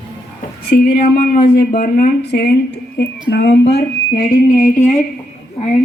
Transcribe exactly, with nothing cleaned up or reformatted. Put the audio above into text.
C V. Raman was a born on seventh November eighteen eighty-eight and.